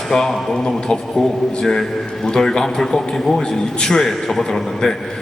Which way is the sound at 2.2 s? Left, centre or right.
Centre.